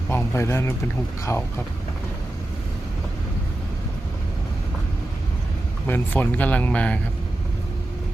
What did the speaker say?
มองไปด้านนู้นเป็นหุบเขาครับ เหมือนฝนกำลังมาครับ